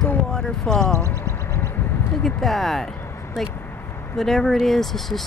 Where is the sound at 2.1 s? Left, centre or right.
Centre.